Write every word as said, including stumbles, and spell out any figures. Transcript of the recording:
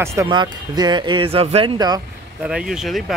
Master Mac, there is a vendor that I usually buy.